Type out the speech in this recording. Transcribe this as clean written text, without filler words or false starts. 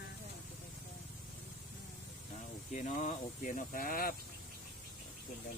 โอเคเนาะโอเคเนาะครับ ขอบคุณ.